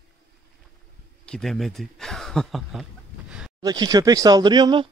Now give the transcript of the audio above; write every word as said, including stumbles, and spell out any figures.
Gidemedi. Buradaki köpek saldırıyor mu?